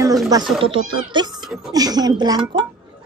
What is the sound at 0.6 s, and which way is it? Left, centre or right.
A woman's voice, centre.